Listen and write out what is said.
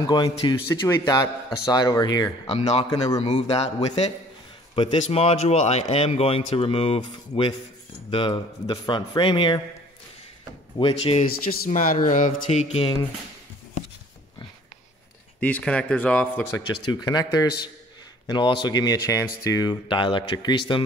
I'm going to situate that aside over here. I'm not going to remove that with it, but this module I am going to remove with the front frame here, which is just a matter of taking these connectors off. Looks like just two connectors. And it'll also give me a chance to dielectric grease them.